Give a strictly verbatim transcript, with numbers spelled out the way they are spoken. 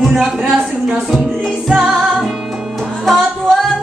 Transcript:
Una frase, una sonrisa.